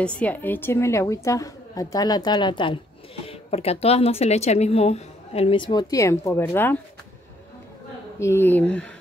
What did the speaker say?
Decía, échemele agüita a tal, a tal, a tal. Porque a todas no se le echa el mismo tiempo, ¿verdad? Y